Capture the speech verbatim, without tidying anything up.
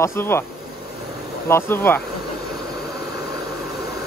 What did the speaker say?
老师傅，老师傅啊。